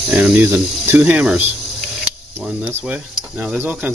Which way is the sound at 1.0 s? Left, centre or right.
Right.